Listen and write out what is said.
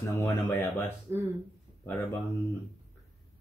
Nanguha ng bayabas. Para bang.